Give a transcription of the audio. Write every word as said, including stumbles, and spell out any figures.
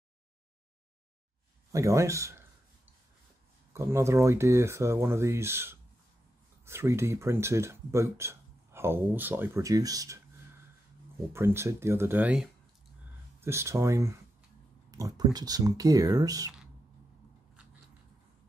Hi guys, got another idea for one of these three D printed boat hulls that I produced or printed the other day. This time I printed some gears.